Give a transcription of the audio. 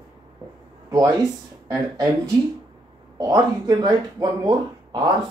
Twice and mg, or you can write one more R.